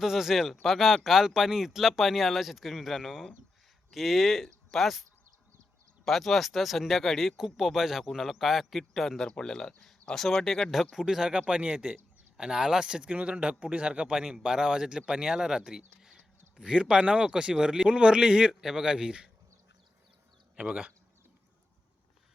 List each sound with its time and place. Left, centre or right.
0.0 s speech: centre
6.1 s speech: centre
11.0 s speech: centre
11.4 s speech: right
18.6 s speech: centre